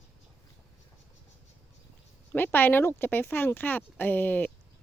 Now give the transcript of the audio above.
ไม่ไปนะลูกจะไปฟังคาบ